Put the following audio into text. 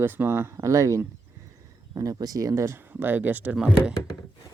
દિવસમાં હલાવીને અને પછી અંદર બાયોગેસ્ટરમાં આપણે.